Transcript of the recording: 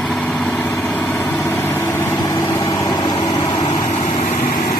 (no speech)